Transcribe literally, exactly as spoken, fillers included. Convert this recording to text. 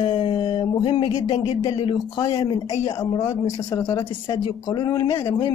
مهم جدا جدا للوقاية من أي أمراض مثل سرطانات الثدي والقولون والمعدة. مهم.